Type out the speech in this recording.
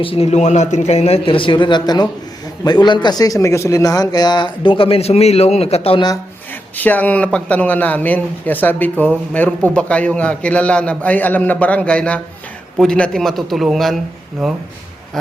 Sinilungan natin kanina, treasurer at ano, may ulan kasi sa may gasolinahan, kaya doon kami sumilong, nagkataon na siya ang napagtanungan namin. Kaya sabi ko, mayroon po ba kayong kilala na, ay alam na barangay na pwede natin matutulungan, no?